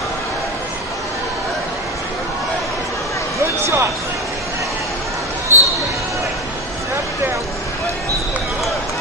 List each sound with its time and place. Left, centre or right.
3.6 s speech: right
5.5 s basketball bounce: right